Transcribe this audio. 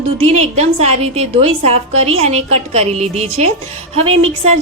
દૂધીને એકદમ સારી રીતે ધોઈ, સાફ કરી અને કટ કરી લીધી છે. હવે મિક્સર